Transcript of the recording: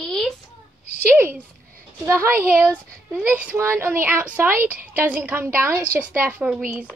These shoes. So the high heels, this one on the outside doesn't come down, it's just there for a reason.